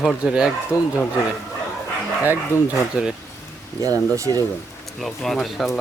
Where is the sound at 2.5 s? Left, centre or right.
Left.